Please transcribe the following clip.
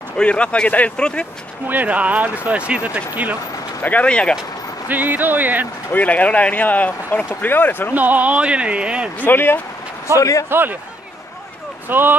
Oye, Rafa, ¿qué tal el trote? Muy agradable, suavecito, tranquilo. ¿Acá, Reñaca? Sí, todo bien. Oye, la Carola venía más o menos complicado eso, ¿no? No, viene bien. ¿Sólida? ¿Sólida? Sólida.